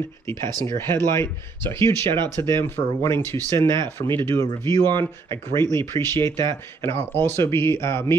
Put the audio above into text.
The passenger headlight. So a huge shout out to them for wanting to send that for me to do a review on. I greatly appreciate that. And I'll also be